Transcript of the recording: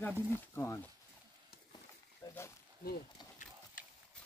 Já beliscando.